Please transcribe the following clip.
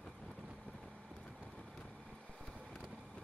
(no speech)